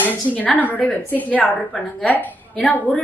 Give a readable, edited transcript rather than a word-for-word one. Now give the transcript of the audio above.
நினைச்சீங்கன்னா நம்மளுடைய வெப்சைட்லயே ஆர்டர் பண்ணுங்க. ஏன்னா ஒரு